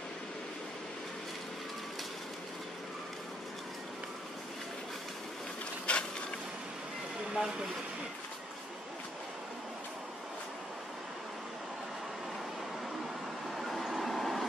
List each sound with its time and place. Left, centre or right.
5.9 s a sound: left
7.3 s speech: centre
13.6 s vehicle: centre